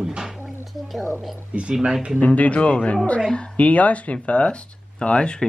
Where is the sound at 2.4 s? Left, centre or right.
Left.